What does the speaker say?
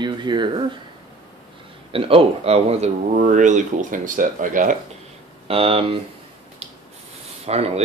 Here. And oh, one of the really cool things that I got, finally.